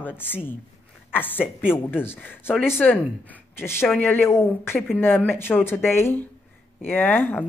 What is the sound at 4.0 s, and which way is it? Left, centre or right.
Speech, left.